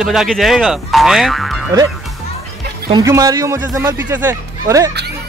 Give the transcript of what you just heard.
बजा के जाएगा हैं? अरे तुम क्यों मार रही हो मुझे ज़िम्मल पीछे से? अरे।